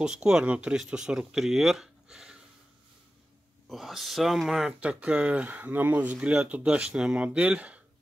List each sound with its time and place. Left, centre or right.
0.0 s speech: centre
3.6 s speech: centre
4.7 s speech: centre